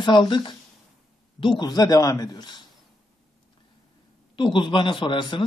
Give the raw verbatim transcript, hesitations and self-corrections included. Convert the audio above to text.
Aldık. dokuzda devam ediyoruz. dokuz bana sorarsanız.